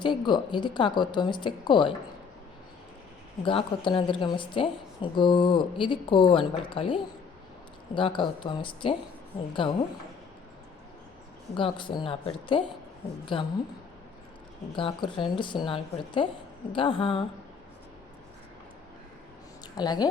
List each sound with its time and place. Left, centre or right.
0.0 s speech: centre
3.4 s speech: left
11.5 s speech: centre
14.8 s speech: left
19.6 s a woman's voice: centre